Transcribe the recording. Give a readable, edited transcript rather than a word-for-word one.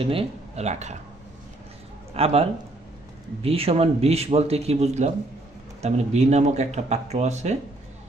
রাখা। আবার বি সমান 20 বলতে কি বুঝলাম? তার মানে বি নামক একটা পাত্র আছে।